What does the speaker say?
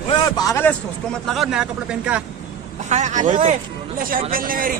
ओए पागल है, उसको मत लगा, नया कपड़ा पहन के। ले शर्ट पहन ले मेरी।